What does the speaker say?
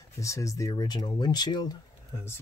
This is the original windshield. Has